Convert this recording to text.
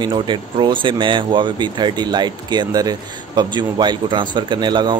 Note 8 Pro से मैं Huawei P30 Lite के अंदर PUBG mobile को ट्रांसफ़र करने लगा हूँ।